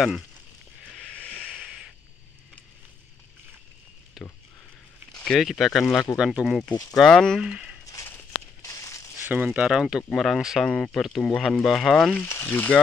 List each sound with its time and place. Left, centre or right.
0.9 s a sound: centre
4.2 s speech: centre
7.0 s speech: centre
7.3 s speech: centre
8.6 s a sound: left
9.2 s speech: right
9.5 s speech: centre
10.1 s speech: centre
12.3 s speech: left